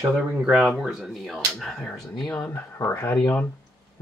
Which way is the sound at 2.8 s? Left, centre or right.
Left.